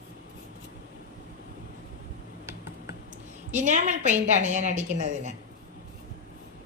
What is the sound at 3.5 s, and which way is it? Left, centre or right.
A woman's voice, right.